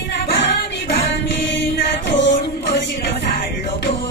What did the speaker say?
밤이 밤이나 도는 것이로 살로.